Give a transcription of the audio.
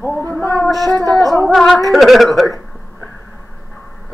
Oh shit, there's a rock! Like.